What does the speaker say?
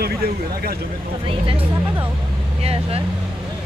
Videu je na každom jednom. To není ten, čo zapadol? Je, že?